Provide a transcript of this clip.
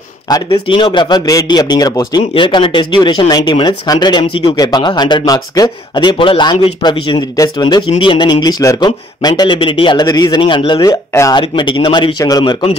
அடுத்து stenographer great D அப்படிங்கிற posting. இதற்கான test duration 90 minutes, 100 MCQ கேட்பாங்க 100 மார்க்ஸ்க்கு. அதே போல language proficiency test வந்து ஹிந்தி அண்ட் இங்கிலீஷ்ல இருக்கும். மென்டல் எபிலிட்டி அல்லது ரீசனிங் அல்லது அரித்மெட்டிக் இந்த மாதிரி விஷயங்களும் இருக்கும்.